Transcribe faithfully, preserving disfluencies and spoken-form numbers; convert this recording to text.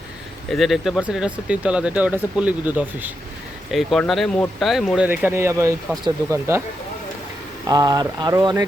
এই যে দেখতে পাচ্ছেন, এটা হচ্ছে তিনতলা যেটা, ওটা হচ্ছে পল্লী বিদ্যুৎ অফিস। এই কর্নারে মোড়টায়, মোড়ের এখানেই আবার এই ফার্স্টের দোকানটা। আর আরও অনেক।